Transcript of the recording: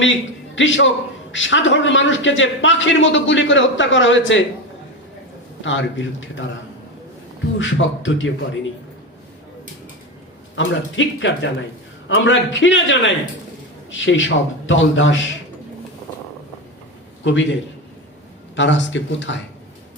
কৃষক, সাধারণ মানুষকে যে পাখির মতো গুলি করে হত্যা করা হয়েছে, তার বিরুদ্ধে তারা টু শব্দটিও করেনি। আমরা ধিক্কার জানাই, আমরা ঘৃণা জানাই সেই সব দলদাস কবিদের। তারা আজকে কোথায়?